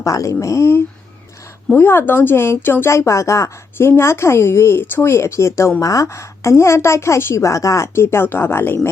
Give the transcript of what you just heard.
ပါလိမ့်မယ်။မိုးရွာသွန်းခြင်းကြုံကြိုက်ပါကရေများခံယူ၍ချိုးရည်အဖြစ်သုံးပါ။အညံ့အတိုက်ခိုက်ရှိပါကပြေပြောက်သွားပါလိမ့်မယ်။